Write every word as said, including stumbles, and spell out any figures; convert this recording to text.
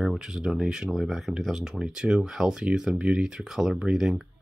Which is a donation way back in two thousand twenty-two. Health, Youth, and Beauty Through Color Breathing.